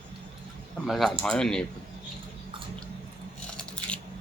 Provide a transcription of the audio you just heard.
ธรรมชาติหอยมันหนีบ